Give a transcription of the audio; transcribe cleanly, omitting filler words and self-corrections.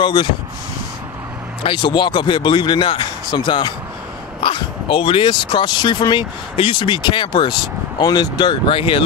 Kroger's. I used to walk up here, believe it or not, sometimes. Over this, across the street from me, it used to be campers on this dirt right here.